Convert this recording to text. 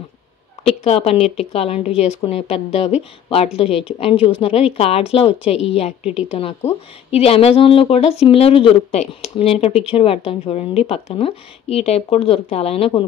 టిక్కా, పన్నీర్ టిక్కా అలాంటివి చేసుకునే పెద్దవి వాటితో చేయొచ్చు. అండ్ చూస్తున్నారు కదా, ఈ కార్డ్స్లా వచ్చాయి ఈ యాక్టివిటీతో నాకు. ఇది అమెజాన్లో కూడా సిమిలర్ దొరుకుతాయి. నేను ఇక్కడ పిక్చర్ పెడతాను చూడండి పక్కన, ఈ టైప్ కూడా దొరుకుతాయి, అలా అయినా.